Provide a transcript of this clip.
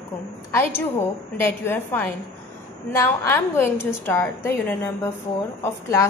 I do hope that you are fine. Now I am going to start the unit number 4 of class.